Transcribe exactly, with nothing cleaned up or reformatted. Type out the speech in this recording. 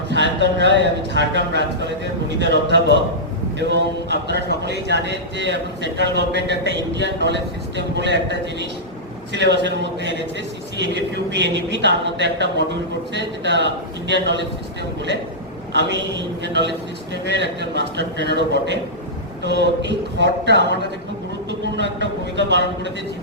সায়ন্তন রায়, আমি ঝাড়গ্রাম রাজ কলেজের গণিতের অধ্যাপক। এবং আপনারা সকলেই জানেন যে এখন সেন্ট্রাল গভর্নমেন্ট একটা Indian knowledge system বলে একটা জিনিস সিলেবাসের মধ্যে এনেছে, সিসি এফইউপি এনইপি, তার মধ্যে একটা মডিউল করছে যেটা Indian knowledge system বলে। আমি ইন্ডিয়ান নলেজ সিস্টেমের একজন মাস্টার ট্রেনারও বটে। তো এই ঘরটা আমার কাছে খুব গুরুত্বপূর্ণ একটা ভূমিকা পালন করেছে।